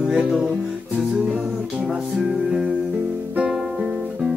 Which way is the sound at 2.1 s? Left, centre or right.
Centre.